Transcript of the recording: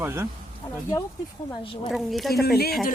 Fromage, hein. Alors, yaourt et fromage, ouais. ตรงนี้ก็จะเป็นแพะ